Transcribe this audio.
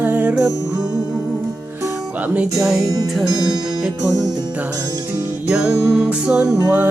รับรู้ ความในใจของเธอเหตุผลต่างๆที่ยังซ่อนไว้